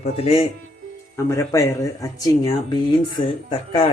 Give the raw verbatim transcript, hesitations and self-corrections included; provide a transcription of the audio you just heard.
അതിൽ അമരപ്പയർ, അച്ചിങ്ങ, ബീൻസ്, തക്കാളി.